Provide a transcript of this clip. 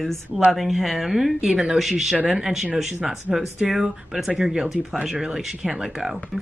Is loving him, even though she shouldn't and she knows she's not supposed to, but it's like her guilty pleasure, like she can't let go.